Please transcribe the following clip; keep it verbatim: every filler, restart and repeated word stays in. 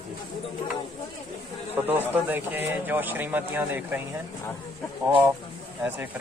तो दोस्तों देखिए, जो श्रीमतियां देख रही हैं वो आप ऐसे।